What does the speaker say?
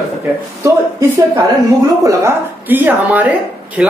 सके। तो इसके कारण मुगलों को लगा कि ये हमारे खिलाफ।